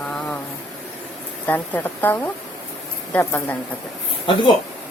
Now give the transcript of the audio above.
దాన్ని తిడతావు, దెబ్బలు తింటది. అదిగో.